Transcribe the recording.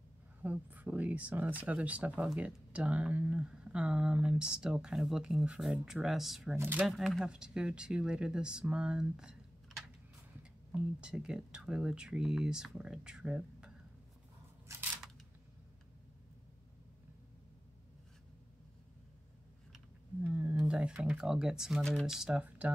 Hopefully some of this other stuff I'll get done. I'm still kind of looking for a dress for an event I have to go to later this month. Need to get toiletries for a trip. And I think I'll get some other stuff done.